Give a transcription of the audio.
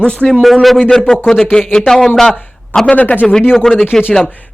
মুসলিম মৌলবীদের পক্ষ থেকে, এটাও আমরা আপনাদের কাছে ভিডিও করে দেখিয়েছিলাম।